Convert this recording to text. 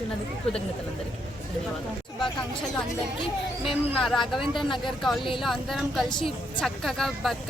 కృతజ్ఞతలు అందరికీ, ధన్యవాదాలు. శుభాకాంక్షలు అందరికీ. మేము నా రాఘవేంద్ర నగర్ కాలనీలో అందరం కలిసి చక్కగా.